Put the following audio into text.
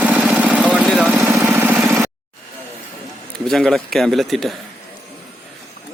ആ വണ്ടി ഇതാ. ഇപ്പൊ ഞങ്ങളെ ക്യാമ്പിലെത്തിയിട്ട്.